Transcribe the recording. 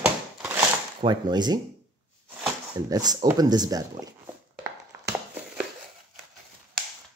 Quite noisy. And let's open this bad boy.